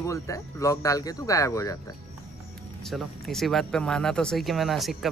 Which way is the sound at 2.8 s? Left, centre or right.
Centre.